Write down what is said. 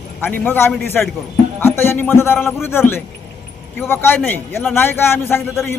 आणि मग आम्ही डिसाईड करू. आता यांनी मतदाराला गृहीत धरले की बाबा काय नाही, यांना नाही काय आम्ही सांगितलं तरी ही.